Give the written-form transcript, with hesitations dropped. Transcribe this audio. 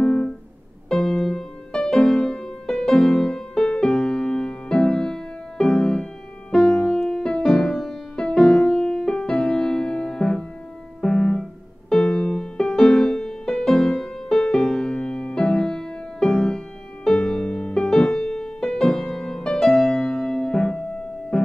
(no speech)